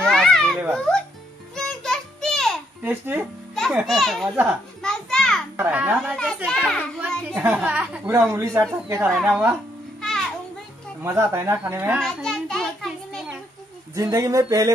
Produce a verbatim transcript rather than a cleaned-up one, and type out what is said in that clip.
आज पहले बार। Tasty. Tasty मजा मजा। खा रहा है ना? पूरा उंगली चाट चाट के खा रहा है ना? हुआ हाँ, उंगली। मजा आता है ना खाने में? मजा आता है खाने में। जिंदगी में पहले।